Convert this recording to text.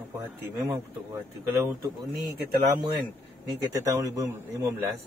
Puas hati, memang untuk puas hati. Kalau untuk ni kereta lama kan, ni kereta tahun 2015.